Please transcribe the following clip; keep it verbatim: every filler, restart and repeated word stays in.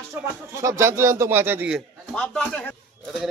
সব জ্যান্ত জ্যান্ত মাছ আজকে।